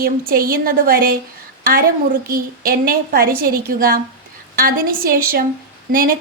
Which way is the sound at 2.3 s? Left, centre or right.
Right.